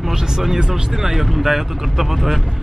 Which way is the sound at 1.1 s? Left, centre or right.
Centre.